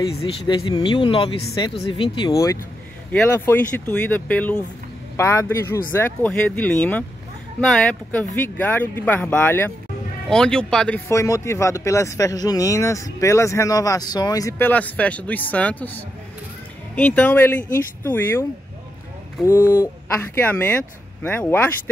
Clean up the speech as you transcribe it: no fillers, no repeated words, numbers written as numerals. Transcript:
Existe desde 1928 e ela foi instituída pelo padre José Corrêa de Lima, na época vigário de Barbalha, onde o padre foi motivado pelas festas juninas, pelas renovações e pelas festas dos santos. Então ele instituiu o arqueamento, né, o